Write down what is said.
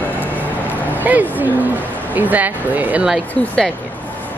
Exactly, in like 2 seconds.